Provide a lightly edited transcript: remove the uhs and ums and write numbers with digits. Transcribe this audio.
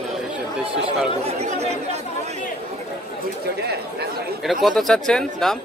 দেশি ষাঁড় গরু। এটা কত চাচ্ছেন দাম?